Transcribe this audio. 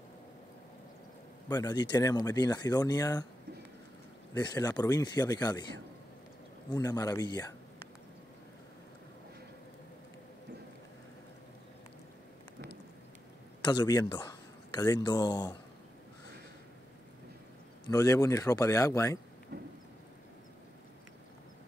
Bueno, allí tenemos Medina Sidonia desde la provincia de Cádiz. Una maravilla. Está lloviendo, cayendo. No llevo ni ropa de agua, ¿eh?